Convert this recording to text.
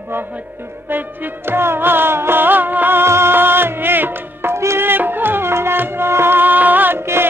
बहुत पछताए दिल को लगा के।